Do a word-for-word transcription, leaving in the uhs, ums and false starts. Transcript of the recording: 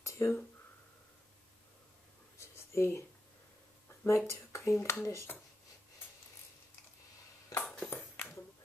Two, which is the Humecto Cream Conditioner.